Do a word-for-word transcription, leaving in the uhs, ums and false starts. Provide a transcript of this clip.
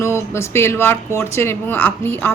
Spell work করছেন এবং আপনি।